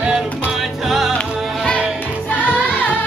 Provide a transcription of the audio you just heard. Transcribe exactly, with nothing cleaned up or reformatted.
Ahead of my time.